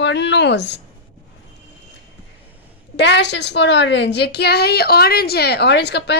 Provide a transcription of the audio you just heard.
For nose. Dash is for orange. ये क्या है? ये ऑरेंज है। ऑरेंज का।